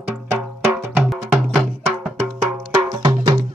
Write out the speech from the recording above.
(no speech)